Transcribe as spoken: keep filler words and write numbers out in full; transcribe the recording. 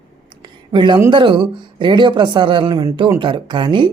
వీళ్ళందరూ రేడియో ప్రసారాలను వింటూ ఉంటారు. కానీ.